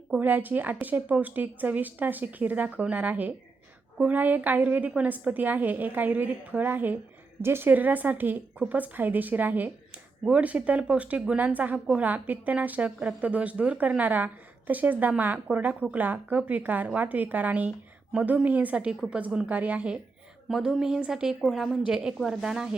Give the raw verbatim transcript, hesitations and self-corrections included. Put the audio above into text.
कोहळ्याची अतिशय पौष्टिक चविष्ट अशी खीर दाखवणार आहे. कोहळा एक आयुर्वेदिक वनस्पती आहे, एक आयुर्वेदिक फळ आहे जे शरीरासाठी खूपच फायदेशीर आहे. गोड शीतल पौष्टिक गुणांचा हा कोहळा पित्तनाशक, रक्तदोष दूर करणारा, तसेच दमा, कोरडा खोकला, कफ विकार, वातविकार आणि मधुमेहींसाठी खूपच गुणकारी आहे. मधुमेहींसाठी कोहळा म्हणजे एक वरदान आहे.